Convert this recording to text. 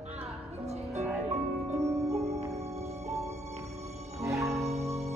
Ah, Cuncè.